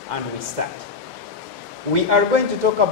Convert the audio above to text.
And we start. We are going to talk about